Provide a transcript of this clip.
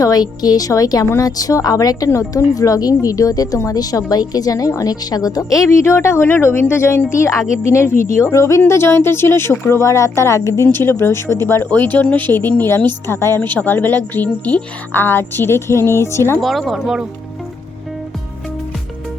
সবাইকে, সবাই কেমন আছো? আবার একটা নতুন ভ্লগিং ভিডিওতে তোমাদের সবাইকে জানাই অনেক স্বাগত। এই ভিডিওটা হলো রবীন্দ্র জয়ন্তীর আগের দিনের ভিডিও। রবীন্দ্র জয়ন্তী ছিল শুক্রবার আর তার আগের দিন ছিল বৃহস্পতিবার। ওই জন্য সেই দিন নিরামিষ থাকায় আমি সকালবেলা গ্রিন টি আর চিড়ে খেয়ে নিয়েছিলাম। বড় কর, বড়।